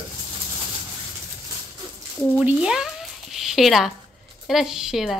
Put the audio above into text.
উড়িয়া সেরা, এরা সেরা।